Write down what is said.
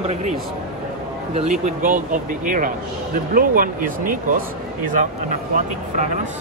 Ambergris, the liquid gold of the era. The blue one is Nikos, is an aquatic fragrance.